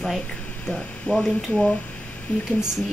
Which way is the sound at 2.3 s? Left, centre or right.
Left.